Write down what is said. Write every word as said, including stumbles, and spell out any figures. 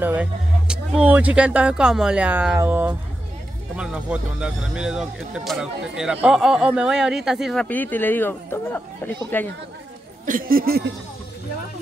Lo ve. Puchica, entonces, ¿cómo le hago? Tómale una foto y mandársela. Mire, Doc, este para usted era para O, o, o me voy ahorita así rapidito y le digo, tómalo, feliz cumpleaños.